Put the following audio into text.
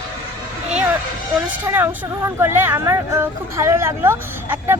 এই অনুষ্ঠানে অংশগ্রহণ করলে আমার খুব ভালো লাগলো। একটা।